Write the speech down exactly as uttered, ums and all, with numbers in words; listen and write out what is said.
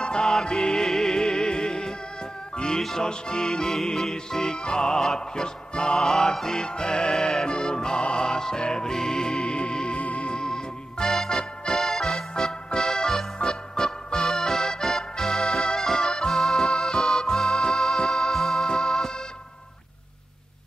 Θα μπει. Ίσως κινήσει κάποιος να έρθει, Θεέ μου, να σε βρει.